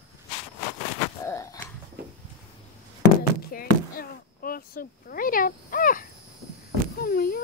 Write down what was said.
Okay. Oh, so bright out. Ah! Oh my